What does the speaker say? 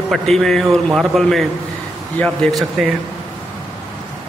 पट्टी में और मार्बल में, ये आप देख सकते हैं।